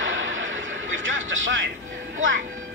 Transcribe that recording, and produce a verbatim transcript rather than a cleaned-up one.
We've just decided. What?